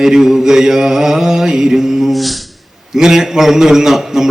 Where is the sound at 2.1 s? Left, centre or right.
Centre.